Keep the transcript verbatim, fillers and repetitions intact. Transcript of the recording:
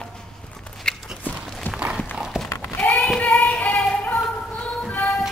E B E, grote golven.